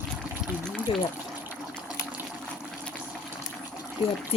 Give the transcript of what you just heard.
เดือด เดือด